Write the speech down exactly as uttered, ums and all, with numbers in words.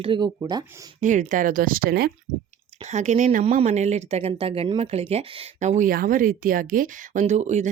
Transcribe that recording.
ಎಲ್ರಿಗೂ ಕೂಡ ಹೇಳ್ತಾ ಇರೋದು ಅಷ್ಟೇ. ಹಾಗೆಯೇ ನಮ್ಮ ಮನೆಯಲ್ಲಿರ್ತಕ್ಕಂಥ ಗಂಡು ಮಕ್ಕಳಿಗೆ ನಾವು ಯಾವ ರೀತಿಯಾಗಿ ಒಂದು.